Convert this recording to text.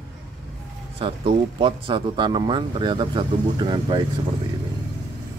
Satu pot, satu tanaman ternyata bisa tumbuh dengan baik seperti ini.